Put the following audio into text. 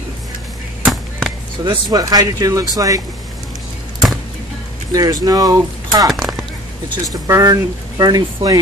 So this is what hydrogen looks like. There is no pop. It's just a burning flame.